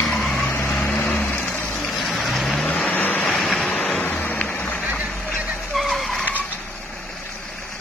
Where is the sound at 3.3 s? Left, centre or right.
Centre.